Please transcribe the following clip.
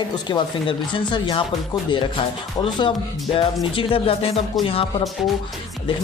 उसके बाद fingerprint sensor यहाँ पर आपको दे रखा है। और दोस्तों आप नीचे की तरफ जाते हैं तो आपको यहाँ पर आपको देखने।